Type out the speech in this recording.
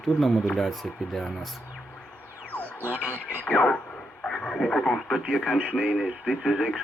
Амплітудна модуляція піде у нас. Bei dir kein Schnee ist, DC6.